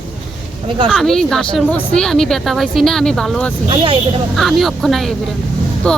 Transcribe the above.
আমি ঘাসের বসছি, আমি ব্যথা পাইছি না, আমি ভালো আছি, আমি অক্ষণায় এবারে তো।